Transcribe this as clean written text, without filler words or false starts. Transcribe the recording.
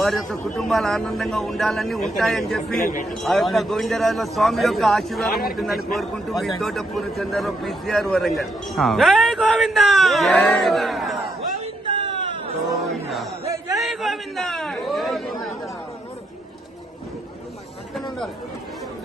వారి యొక్క కుటుంబాలు ఆనందంగా ఉండాలని ఉంటాయని చెప్పి ఆ యొక్క గోవిందరాజుల స్వామి యొక్క ఆశీర్వాదం ఉంటుందని కోరుకుంటూ మీ తోట పూర్ణచంద్రరావు, PCR Warangal. జై గోవిందా, జై గోవిందా.